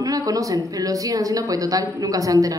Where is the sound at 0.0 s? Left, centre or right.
Right.